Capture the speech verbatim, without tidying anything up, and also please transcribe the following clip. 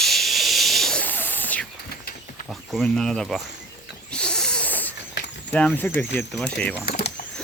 Bax, qoyunlara da bax. Cəmisi qırx yeddi baş heyvan.